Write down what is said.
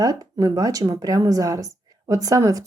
Ми бачимо прямо зараз. От саме в